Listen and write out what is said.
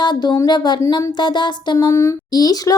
ధూమ్రవర్ణం తదాష్టమం. ఈ